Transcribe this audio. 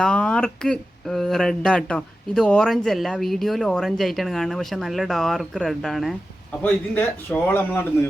Dark റെഡാട്ടോ. ഇത് orange അല്ല, വീഡിയോയിൽ ഓറഞ്ച് ആയിട്ടാണ് കാണുന്നത്, പക്ഷെ നല്ല ഡാർക്ക് റെഡാണ്. അപ്പോൾ ഇതിന്റെ ഷോൾ നമ്മളാണ്ട്.